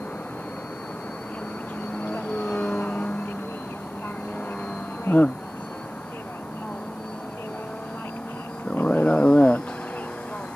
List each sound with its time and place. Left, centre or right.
2.0 s vehicle: left
5.0 s insect: left
8.8 s a sound: left